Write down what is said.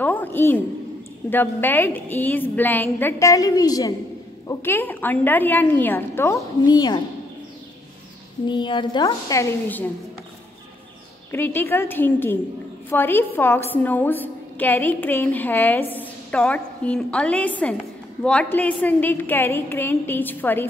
તો in. The bed is blank the television. Okay, under yeah near? તો near, near the television. Critical thinking. Furry Fox knows Carrie Crane has taught him a lesson. What lesson did Carrie Crane teach Furry?